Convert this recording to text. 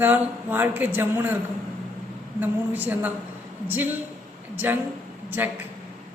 வாழ்க்கை ஜம்முன்னு இருக்கும். இந்த மூணு விஷயந்தான். ஜில், ஜங், ஜக்.